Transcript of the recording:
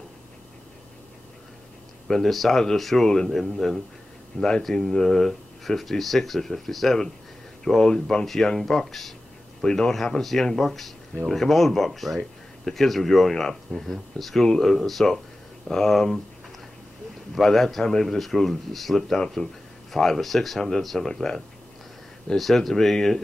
When they started the shul in 1956 or 57, it were all a bunch of young bucks. But you know what happens to young bucks? They become old bucks. Right. The kids were growing up. The school, by that time maybe the school slipped down to 500 or 600, something like that. And he said to me,